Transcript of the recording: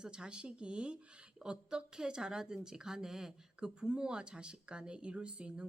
자식이 어떻게 자라든지 간에 그 부모와 자식 간에 이룰 수 있는